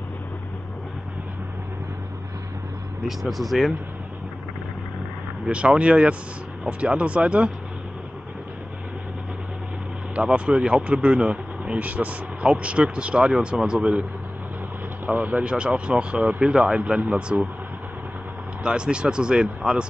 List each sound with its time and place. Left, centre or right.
3.1 s speech: centre
5.5 s speech: right
10.1 s speech: right
15.0 s speech: right
15.4 s speech: right
18.6 s speech: right